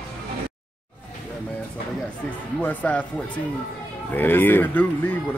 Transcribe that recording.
Yeah, man. So they got 60. You want size 14. I just seen a dude leave with a